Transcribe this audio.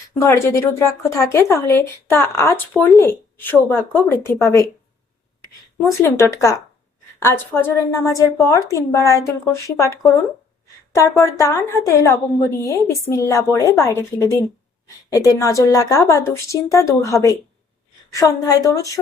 ঘরে যদি রুদ্রাক্ষ থাকে তাহলে তা আজ পড়লে সৌভাগ্য বৃদ্ধি পাবে। মুসলিম টোটকা। আজ ফজরের নামাজের পর তিনবার আয়াতুল কুরসি পাঠ করুন। তারপর ডান হাতে লবঙ্গ নিয়ে বিসমিল্লাহ পড়ে বাইরে ফেলে দিন। এতে নজর লাগা বা দুশ্চিন্তা দূর হবে। সন্ধ্যায় দরুদ।